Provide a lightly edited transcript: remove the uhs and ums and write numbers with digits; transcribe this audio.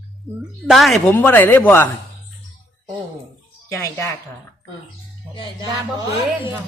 ได้ให้ผมบ่ได้เลยบ่ โอ้ใจได้ค่ะ ด่าบ่เป็น